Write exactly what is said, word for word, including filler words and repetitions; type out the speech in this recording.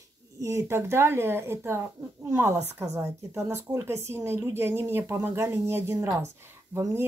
и так далее, это мало сказать. Это насколько сильные люди, они мне помогали не один раз. Во мне.